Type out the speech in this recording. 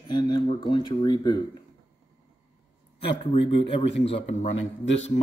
And then we're going to reboot. After reboot, everything's up and running. This